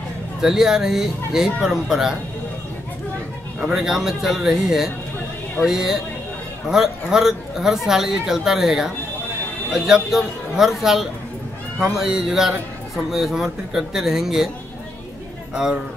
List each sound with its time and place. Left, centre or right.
0.4 s a man's voice: centre
3.6 s a man's voice: centre
15.5 s a man's voice: centre